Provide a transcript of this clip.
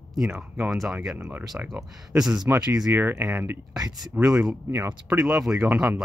you know, going on and getting a motorcycle. This is much easier, and it's really, you know, it's pretty lovely going on.